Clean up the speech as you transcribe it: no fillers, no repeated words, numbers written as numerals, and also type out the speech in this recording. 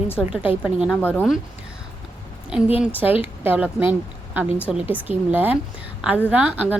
சொல்லிட்டு டைப் பண்ணிங்கன்னா வரும். Indian child development அப்படின்னு சொல்லிட்டு ஸ்கீமில் அதுதான் அங்கே.